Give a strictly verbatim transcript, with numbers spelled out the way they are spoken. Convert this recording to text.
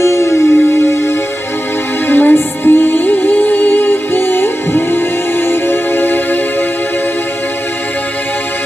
मस्ती के घेरे।